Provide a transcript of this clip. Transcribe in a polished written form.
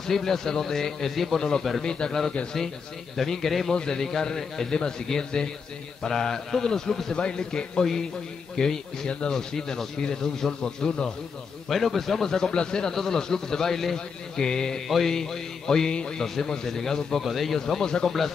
Posible hasta donde el tiempo no lo permita, claro que sí. También queremos dedicar el tema siguiente para todos los clubes de baile que hoy se han dado cita, nos piden un son montuno. Bueno, pues vamos a complacer a todos los clubes de baile que hoy nos hemos delegado un poco de ellos. Vamos a complacer.